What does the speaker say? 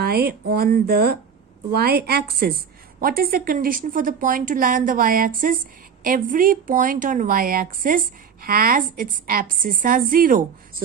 On the y-axis. What is the condition for the point to lie on the y-axis? Every point on y-axis has its abscissa 0. So